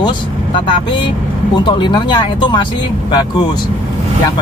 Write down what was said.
Tetapi untuk linernya itu masih bagus. Yang